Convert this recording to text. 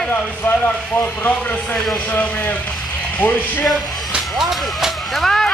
Visvairāk progresējošiem puišiem. Давай!